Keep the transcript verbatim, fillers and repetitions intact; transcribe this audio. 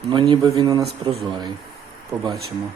Ну, ніби він у нас прозорий. Побачимо.